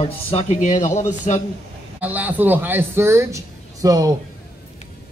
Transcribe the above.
Sucking in all of a sudden. That last little high surge. So.